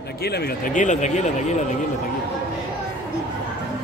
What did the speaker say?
Tranquila, amiga, tranquila, tranquila, tranquila, tranquila, tranquila.